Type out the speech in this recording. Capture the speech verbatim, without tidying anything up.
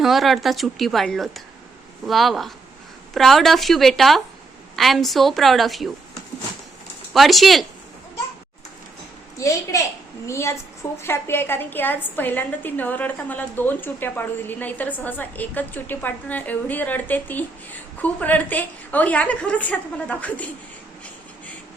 न रडता चुट्टी पाडलोत. वा वा, proud of you बेटा. I am so proud of you. पडशील, ये इकडे. मी आज खूप हॅपी आहे, कारण की आज पहिल्यांदा ती न रडता मला दोन चुट्या पाडू दिली. नाहीतर सहसा एकच चुटी पाडताना एवढी रडते ती, खूप रडते. अहो या ना, खरंच या, तुम्हाला दाखवते.